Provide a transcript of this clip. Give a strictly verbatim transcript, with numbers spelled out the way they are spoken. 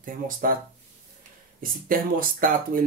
Termostato. Esse termostato, ele